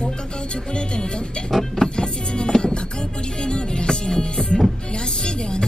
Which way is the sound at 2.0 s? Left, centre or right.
Left.